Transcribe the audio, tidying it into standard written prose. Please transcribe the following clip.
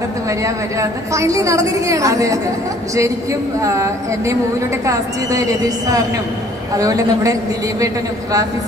വരിക വരിക. ഫൈനലി നടന്നിരിക്കുകയാണ്. അതെ അതെ, ശരിക്കും എന്നെ മൂവിലോട്ട് കാസ്റ്റ് ചെയ്ത രതീഷ് സാറിനും അതുപോലെ നമ്മുടെ ദിലീപേട്ടനും റാഫി.